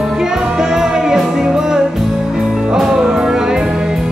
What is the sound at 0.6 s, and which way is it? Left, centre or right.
Music, centre.